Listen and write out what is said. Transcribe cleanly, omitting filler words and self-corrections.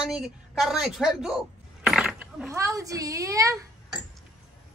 करनाइ छोड़ि दू। भौजी।